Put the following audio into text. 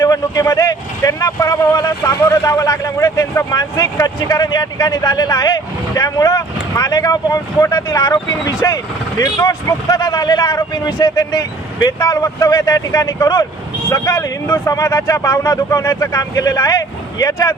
निवडणुकीमध्ये त्यांना पराभवाला सामोरं जावं लागल्यामुळे त्यांचं मानसिक खच्चीकरण या ठिकाणी झालेलं आहे. त्यामुळं मालेगाव बॉम्बस्फोटातील आरोपींविषयी, निर्दोष मुक्तता झालेल्या आरोपींविषयी त्यांनी बेताल वक्तव्य त्या ठिकाणी करून सकल हिंदू समाजाच्या भावना दुखवण्याचं काम केलेलं आहे. याच्या